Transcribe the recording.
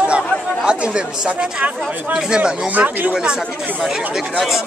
და პატიმრების საკითხი იქნება ნომერ პირველი საკითხი მას შემდეგ, რაც.